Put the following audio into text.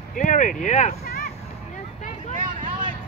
Clear it, yes.